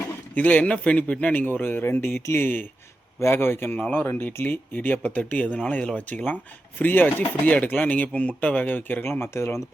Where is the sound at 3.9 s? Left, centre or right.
Left.